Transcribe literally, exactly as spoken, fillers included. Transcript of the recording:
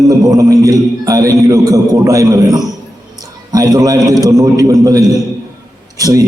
പോകണമെങ്കിൽ ആരെങ്കിലുമൊക്കെ കൂട്ടായ്മ വേണം. ആയിരത്തി തൊള്ളായിരത്തി തൊണ്ണൂറ്റി ഒൻപതിൽ ശ്രീ.